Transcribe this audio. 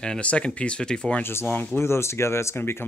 And a second piece 54 inches long. Glue those together. That's going to become